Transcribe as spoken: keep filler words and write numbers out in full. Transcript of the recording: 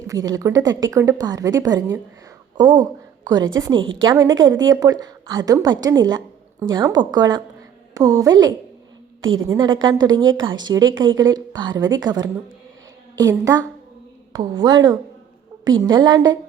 വിരൽ കൊണ്ട് തട്ടിക്കൊണ്ട് പാർവതി പറഞ്ഞു. ഓ, കുറച്ച് സ്നേഹിക്കാമെന്ന് കരുതിയപ്പോൾ അതും പറ്റുന്നില്ല. ഞാൻ പൊക്കോളാം. പോവല്ലേ? തിരിഞ്ഞു നടക്കാൻ തുടങ്ങിയ കാശിയുടെ കൈകളിൽ പാർവതി കവർന്നു. എന്താ, പോവാണോ? പിന്നല്ലാണ്ട്.